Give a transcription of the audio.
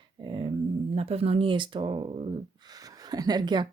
Na pewno nie jest to energia,